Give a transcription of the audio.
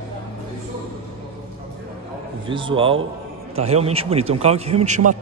O visual tá realmente bonito. É um carro que realmente chama